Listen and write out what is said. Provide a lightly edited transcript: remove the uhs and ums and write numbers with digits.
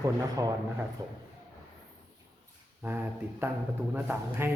กลนครนะครับผม มาติดตั้งประตูหน้าต่างให้